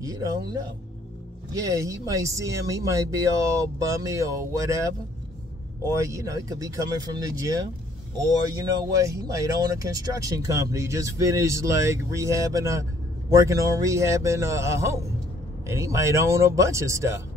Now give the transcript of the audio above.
You don't know. Yeah, he might see him. He might be all bummy or whatever. Or, you know, he could be coming from the gym. Or, you know what? He might own a construction company. Just finished, like, working on rehabbing a home. And he might own a bunch of stuff.